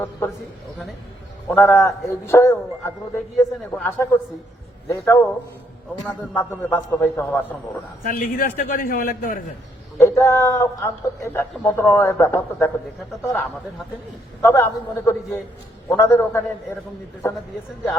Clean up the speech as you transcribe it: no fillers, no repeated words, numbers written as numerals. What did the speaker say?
করেছি ওখানে, ওনারা এই বিষয়েও আগ্রহ দেখিয়েছেন এবং আশা করছি যে এটাও ওনাদের মাধ্যমে বাস্তবায়িত হওয়ার সম্ভাবনা আছে। স্যার, লিখিত আসতে কদিন সময় লাগতে পারে স্যার? এটা একটা মন্ত্রণালয়ের ব্যাপার তো, দেখো লেখাটা তো আর আমাদের হাতে নেই। তবে আমি মনে করি যে ওনাদের ওখানে এরকম নির্দেশনা দিয়েছেন যে।